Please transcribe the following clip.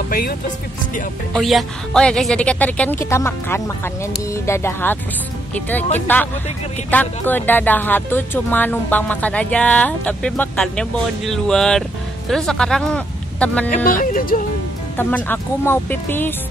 Yuk, terus pipis di AP. Oh ya guys, jadi tadi kan kita makannya di Dadaha, terus kita ke Dadaha tuh cuma numpang makan aja, tapi makannya bawa di luar. Terus sekarang temen aku mau pipis.